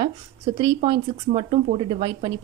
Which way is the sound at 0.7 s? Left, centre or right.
Centre.